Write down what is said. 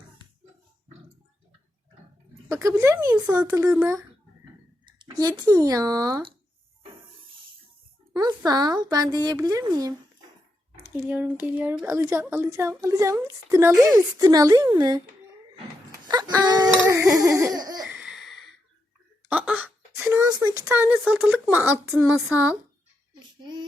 Bakabilir miyim salatalığına? Yedin ya. Masal, ben de yiyebilir miyim? Geliyorum, geliyorum. Alacağım, alacağım, alacağım. Sütünü alayım mı? Sütünü alayım mı? Aa. Aa, sen ağzına iki tane salatalık mı attın Masal?